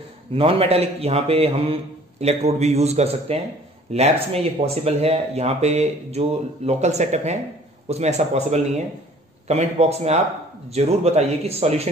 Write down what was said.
Non metallic यहाँ पे हम इलेक्ट्रोड भी यूज़ कर सकते हैं। लैब्स में ये पॉसिबल है, यहाँ पे जो लोकल सेटअप है उसमें ऐसा पॉसिबल नहीं है। कमेंट बॉक्स में आप जरूर बताइए कि सॉल्यूशन।